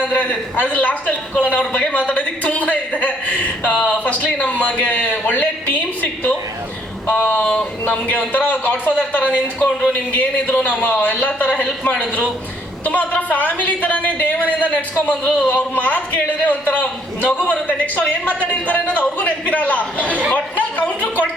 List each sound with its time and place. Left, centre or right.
0.0 s a man's voice: left
7.4 s a man's voice: centre